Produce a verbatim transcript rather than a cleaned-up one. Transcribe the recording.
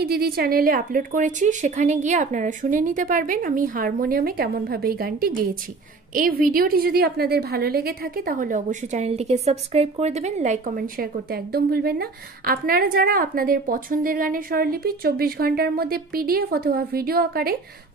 দিদি চ্যানেলে আপলোড করেছি, সেখানে গিয়ে আপনারা শুনে নিতে পারবেন আমি হারমোনিয়ামে কেমনভাবে এই গানটি গেয়েছি। এই ভিডিওটি যদি আপনাদের ভালো লেগে থাকে তাহলে অবশ্যই চ্যানেলটিকে সাবস্ক্রাইব করে দেবেন, like comment share করতে একদম ভুলবেন না। আপনারা যারা আপনাদের পছন্দের গানের স্বরলিপি চব্বিশ ঘন্টার মধ্যে পিডিএফ অথবা ভিডিও আকারে